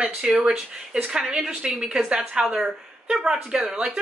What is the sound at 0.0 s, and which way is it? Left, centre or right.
Speech, centre.